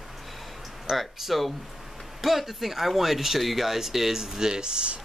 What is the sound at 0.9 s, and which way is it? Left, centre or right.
Speech, centre.